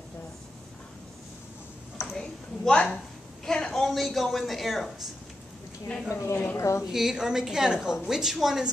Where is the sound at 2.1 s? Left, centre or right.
Centre.